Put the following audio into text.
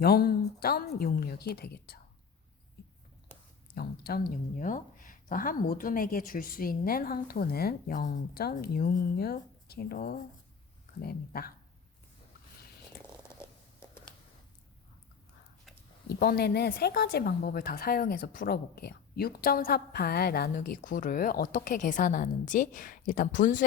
0.66이 되겠죠. 0.66. 그래서 한 모둠에게 줄 수 있는 황토는 0.66kg이다. 이번에는 세 가지 방법을 다 사용해서 풀어볼게요. 6.48 나누기 9를 어떻게 계산하는지 일단 분수.